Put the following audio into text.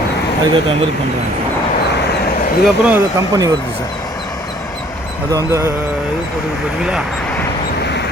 அதுக்கேற்ற மாதிரி பண்ணுறாங்க சார். இதுக்கப்புறம் அது கம்பெனி வருது சார். அது அந்த இது போட்டு பார்த்தீங்களா?